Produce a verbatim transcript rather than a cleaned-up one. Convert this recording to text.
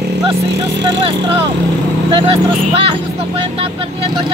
Los hijos de, nuestro, de nuestros barrios no pueden estar perdiendo ya.